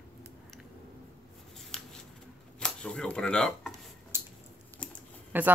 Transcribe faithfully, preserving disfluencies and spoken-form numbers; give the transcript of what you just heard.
So we open it up. It's